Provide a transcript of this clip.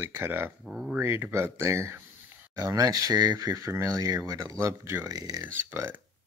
Cut off right about there. I'm not sure if you're familiar what a Lovejoy is, but